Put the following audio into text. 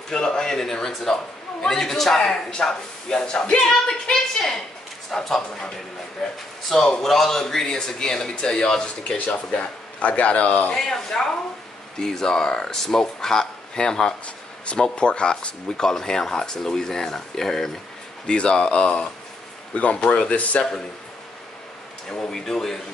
Peel the onion and then rinse it off. And then you can chop it. You chop it. You gotta chop it. Get out the kitchen! Stop talking to my baby like that. So with all the ingredients again, let me tell y'all just in case y'all forgot. I got Damn dog. These are smoked hot ham hocks, smoked pork hocks. We call them ham hocks in Louisiana. You heard me? These are we're gonna broil this separately. And what we do is we